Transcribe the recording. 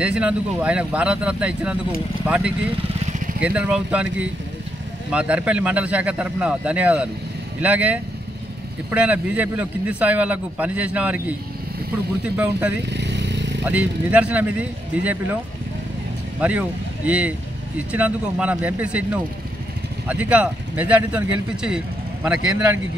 చేసినందుకు, ఆయనకు భారతరత్న ఇచ్చినందుకు పార్టీకి, కేంద్ర ప్రభుత్వానికి మా ధర్పల్లి మండల శాఖ తరఫున ధన్యవాదాలు. ఇలాగే ఎప్పుడైనా బీజేపీలో కింది స్థాయి వాళ్లకు పనిచేసిన వారికి ఇప్పుడు గుర్తింపు ఉంటుంది. అది నిదర్శనం ఇది బీజేపీలో. మరియు ఈ ఇచ్చినందుకు మనం ఎంపీ సీట్ను అధిక మెజార్టీతో గెలిపించి మన కేంద్రానికి.